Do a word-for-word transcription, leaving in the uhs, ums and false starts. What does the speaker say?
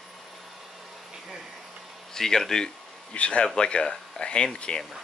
Okay. So you gotta do, you should have like a, a hand camera.